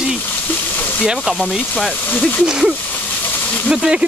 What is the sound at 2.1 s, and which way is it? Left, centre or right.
Speech, left.